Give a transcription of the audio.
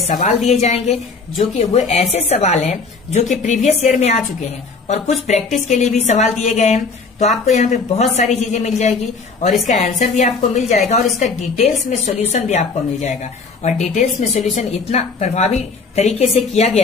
सवाल दिए जाएंगे जो कि वो ऐसे सवाल हैं जो कि प्रीवियस ईयर में आ चुके हैं और कुछ प्रैक्टिस के लिए भी सवाल दिए गए हैं। तो आपको यहाँ पे बहुत सारी चीजें मिल जाएगी और इसका आंसर भी आपको मिल जाएगा और इसका डिटेल्स में सॉल्यूशन भी आपको मिल जाएगा। और डिटेल्स में सॉल्यूशन इतना प्रभावी तरीके से किया गया।